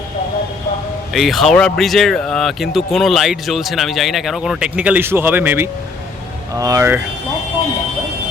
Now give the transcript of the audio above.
এই হাওড়া ব্রিজের কিন্তু কোনো লাইট জ্বলছে না, আমি জানি না কেন, কোনো টেকনিক্যাল ইস্যু হবে মেবি। আর